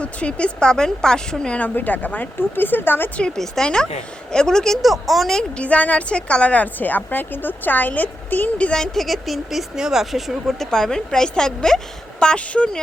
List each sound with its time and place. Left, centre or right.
0.0 s a woman's voice: centre
1.5 s a woman's voice: left
3.2 s a woman's voice: centre
4.8 s speech: centre
5.4 s a woman's voice: left
8.8 s speech: centre
10.7 s a woman's voice: centre